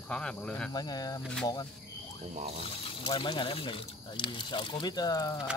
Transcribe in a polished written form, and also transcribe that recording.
Khó ha bạn Lương ha. Mấy ngày mùng 1 anh. Mùng 1 hả? Quay mấy ngày đó em nghỉ tại vì sợ Covid.